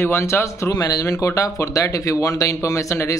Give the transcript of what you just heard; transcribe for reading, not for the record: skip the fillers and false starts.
One chance through management quota. For that, if you want the information, that is